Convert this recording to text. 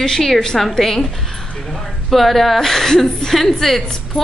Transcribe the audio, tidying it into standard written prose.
Sushi or something. But since it's